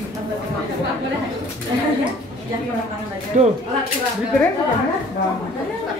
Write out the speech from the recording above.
Tuh, keren bukan ya?